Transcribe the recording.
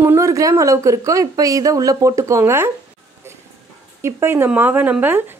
300 gram அளவுக்கு இருக்கும். இப்போ இதை உள்ளே போட்டுக்கோங்க. இப்போ இந்த மாவை நம்ம